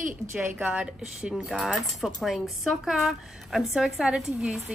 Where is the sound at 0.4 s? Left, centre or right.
Right.